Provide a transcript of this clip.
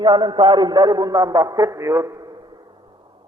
Dünyanın tarihleri bundan bahsetmiyor.